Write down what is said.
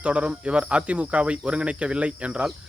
தொடரும். இவர் அதிமுகவை ஒருங்கிணைக்கவில்லை என்றால்.